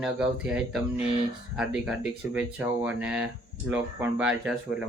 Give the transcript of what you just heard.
અગાઉથી આજ તમને હાર્દિક હાર્દિક શુભેચ્છાઓ અને બ્લોગ પણ બહાર જશું એટલે.